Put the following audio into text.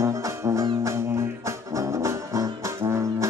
(no speech)